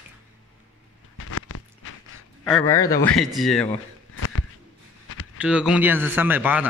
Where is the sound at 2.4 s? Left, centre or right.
Centre.